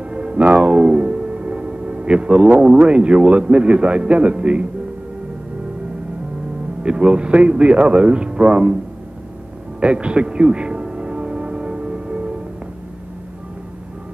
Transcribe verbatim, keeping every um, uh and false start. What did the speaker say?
Now, if the Lone Ranger will admit his identity, it will save the others from execution.